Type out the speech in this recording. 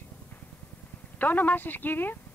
Το όνομά σας, κύριε;